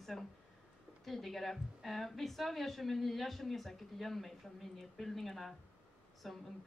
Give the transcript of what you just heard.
Sen tidigare. Vissa av er som är nya känner ju säkert igen mig från miniutbildningarna som Ung.